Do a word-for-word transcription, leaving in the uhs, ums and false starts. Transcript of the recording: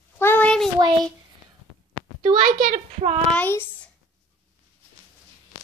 Well, anyway, do I get a prize?